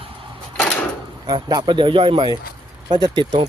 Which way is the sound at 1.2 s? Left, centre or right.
Right.